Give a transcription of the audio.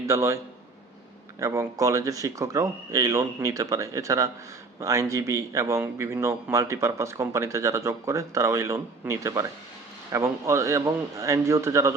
বিদ্যালয় এবং কলেজের শিক্ষকরাও এই লোন নিতে পারে। এছাড়া আইনজীবী এবং বিভিন্ন মাল্টিপারপাস কোম্পানিতে যারা জব করে তারাও এই লোন নিতে পারে এবং এনজিওতে যারা।